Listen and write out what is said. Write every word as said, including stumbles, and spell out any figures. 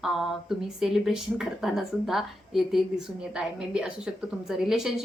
तुम्ही सेलिब्रेशन करताना सुद्धा येथे दिसून येत आहे. मे बी असू शकतं तुमचं रिलेशनशिप.